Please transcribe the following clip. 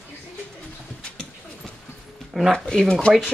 I'm not even quite sure.